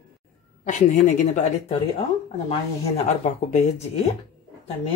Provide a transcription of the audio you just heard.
إحنا هنا جينا بقى للطريقة. أنا معايا هنا 4 كوبايات دقيق، تمام.